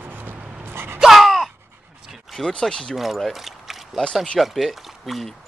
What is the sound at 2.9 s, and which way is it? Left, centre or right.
Speech, centre.